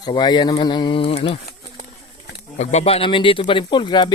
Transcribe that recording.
Kawaya naman ang ano. Pagbaba namin dito pa rin, Paul, grabe.